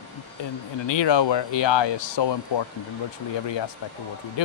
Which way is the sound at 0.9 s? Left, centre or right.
Left.